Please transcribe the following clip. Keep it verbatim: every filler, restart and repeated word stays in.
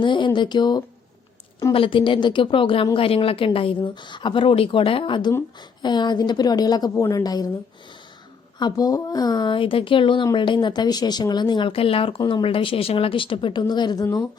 എന്തൊക്കെയോ അമ്പലത്തിന്റെ എന്തൊക്കെയോ പ്രോഗ്രാമും കാര്യങ്ങളൊക്കെ ഉണ്ടായിരുന്നു. അപ്പോൾ റോഡിൽ കൂടെ അതും അതിന്റെ പരിപാടികളൊക്കെ പോകുന്നുണ്ടായിരുന്നു. അപ്പോൾ ഇതൊക്കെയുള്ളൂ നമ്മളുടെ ഇന്നത്തെ വിശേഷങ്ങൾ. നിങ്ങൾക്കെല്ലാവർക്കും നമ്മളുടെ വിശേഷങ്ങളൊക്കെ ഇഷ്ടപ്പെട്ടു എന്ന് കരുതുന്നു.